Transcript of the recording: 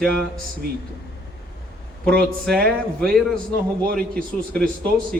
Світу. Про це виразно говорить Ісус Христос.